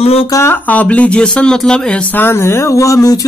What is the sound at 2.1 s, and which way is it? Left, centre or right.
Speech, left.